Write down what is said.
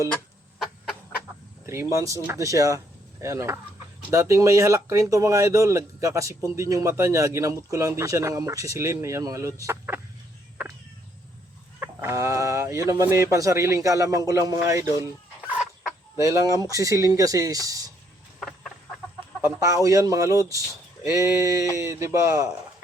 3 months old na siya. Ayan o. Dating may halak rin to mga idol. Nagkakasipon din yung mata niya. Ginamot ko lang din siya ng amoxicillin. Ayan mga lods. Yun naman eh, pansariling kaalaman ko lang mga idol. Dahil ang amoxicillin kasi is pantao yan mga lods. Eh, di ba?